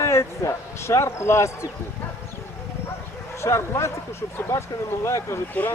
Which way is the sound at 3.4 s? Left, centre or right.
Left.